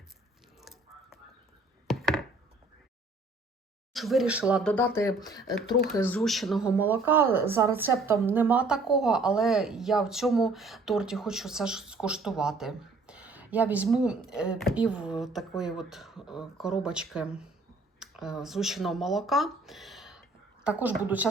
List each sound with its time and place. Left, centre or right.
0.6 s a sound: centre
1.9 s chopping: centre
3.9 s a woman's voice: centre